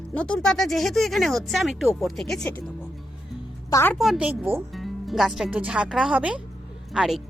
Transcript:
নতুন পাতা যেহেতু এখানে হচ্ছে, আমি একটু ওপর থেকে ছেটে দেবো। তারপর দেখব গাছটা একটু ঝাঁকড়া হবে আর একটু।